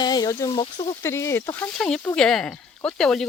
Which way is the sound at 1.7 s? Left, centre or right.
Centre.